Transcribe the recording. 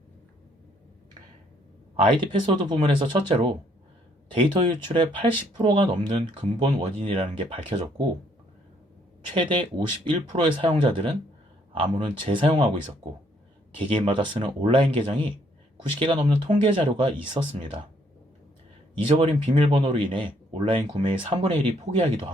아이디 패스워드 부문에서 첫째로 데이터 유출의 80%가 넘는 근본 원인이라는 게 밝혀졌고, 최대 51%의 사용자들은 암호는 재사용하고 있었고, 개개인마다 쓰는 온라인 계정이 90개가 넘는 통계 자료가 있었습니다. 잊어버린 비밀번호로 인해 온라인 구매의 3분의 1이 포기하기도 하고.